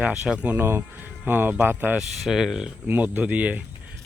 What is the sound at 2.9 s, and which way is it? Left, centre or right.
Speech, right.